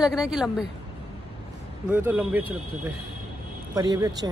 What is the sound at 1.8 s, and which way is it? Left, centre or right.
Speech, centre.